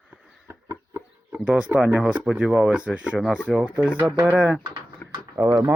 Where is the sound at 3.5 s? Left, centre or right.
Centre.